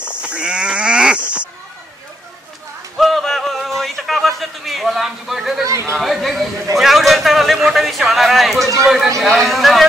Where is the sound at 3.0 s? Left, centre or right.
Centre.